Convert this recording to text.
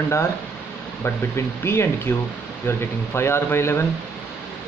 And R, but between P and Q you are getting 5R by 11.